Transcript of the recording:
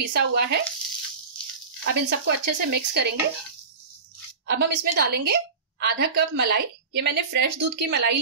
पीसा हुआ है। अब इन सबको अच्छे से मिक्स करेंगे। अब हम इसमें डालेंगे आधा कप मलाई। ये मैंने फ्रेश दूध की मलाई।